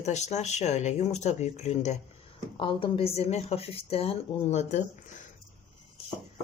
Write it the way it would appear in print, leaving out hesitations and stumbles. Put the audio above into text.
Arkadaşlar şöyle yumurta büyüklüğünde aldım bezemi, hafiften unladım.